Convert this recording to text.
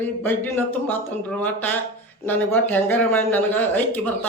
ಬಡ್ಡಿನ ತುಂಬಾತನ್ರಿ. ಒಟ್ಟು ನನಗೆ ಒಟ್ಟು ಹೆಂಗಾರ ಮಾಡಿ ನನಗೆ ಅಕ್ಕಿ ಬರ್ತಾ.